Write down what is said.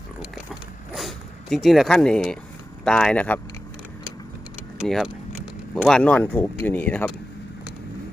จริงๆแล้วขั้นนี่ตายนะครับ นี่ครับ เมื่อวานนอนผูกอยู่นี่นะครับ